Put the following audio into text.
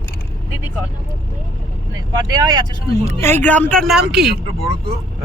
দিদি কর। দেওয়াই আছে শুধু। এই গ্রামটার নাম কি? বড় তো।